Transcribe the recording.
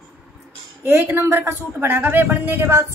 एक नंबर का सूट बनेगा बे, बनने के बाद।